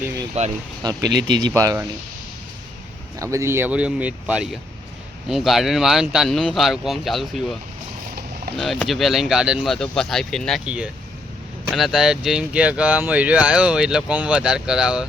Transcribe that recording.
મેં પાડી અને પેલી ત્રીજી પાડવાની. આ બધી લેબડીઓ મેં જ પાડી. હું ગાર્ડનમાં આવ્યો ને તારનું સારું કામ ચાલુ થયું. અને જે પહેલાં ગાર્ડનમાં તો પથારી ફેર નાખી અને અત્યારે જેમ કે આમ હીરો આવ્યો એટલે કોમ વધારે કરાવે.